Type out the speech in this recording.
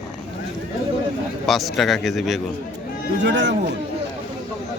5 টাকা কেজি বেগুন। 200 টাকা মোট।